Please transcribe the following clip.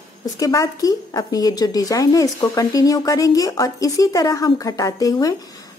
उसके बाद की अपनी ये जो डिजाइन है इसको कंटिन्यू करेंगे और इसी तरह हम घटाते हुए।